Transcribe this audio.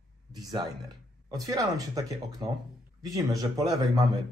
Designer. Otwiera nam się takie okno. Widzimy, że po lewej mamy